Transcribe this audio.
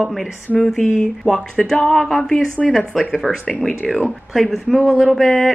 Made a smoothie, walked the dog, obviously. That's like the first thing we do. Played with Moo a little bit.